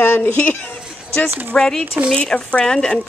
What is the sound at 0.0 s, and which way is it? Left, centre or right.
Speech, left.